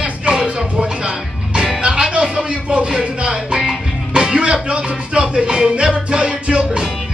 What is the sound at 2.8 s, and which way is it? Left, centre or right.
Music, right.